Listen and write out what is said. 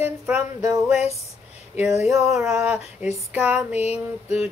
From the west, Eliora is coming to.